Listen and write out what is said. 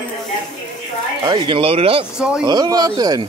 All right, you gonna load it up? Load it up then.